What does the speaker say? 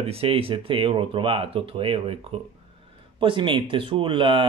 Di 6-7 euro lo trovate, 8 euro, ecco. Poi si mette sul